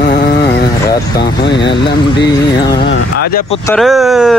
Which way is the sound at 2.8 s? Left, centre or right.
Left.